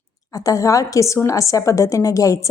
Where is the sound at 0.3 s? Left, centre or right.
Left.